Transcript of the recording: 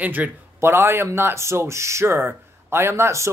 injured, but I am not so sure. I am not so